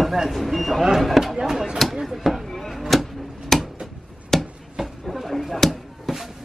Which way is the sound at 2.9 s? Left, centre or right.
Centre.